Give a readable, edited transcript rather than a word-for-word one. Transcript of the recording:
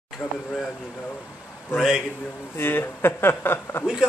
Coming around, you know, bragging, you know. We got.